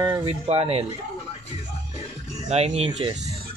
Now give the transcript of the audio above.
With panel. 9 inches.